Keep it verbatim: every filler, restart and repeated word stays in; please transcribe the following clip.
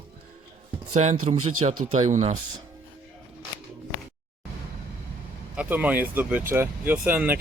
Centrum życia tutaj u nas. A to moje zdobycze. Wiosenne.